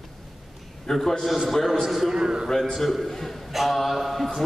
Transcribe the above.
Your question is, where was Cooper in Red 2?